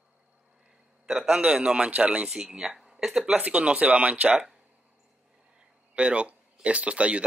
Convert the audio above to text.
Tratando de no manchar la insignia. Este plástico no se va a manchar, pero esto está ayudando.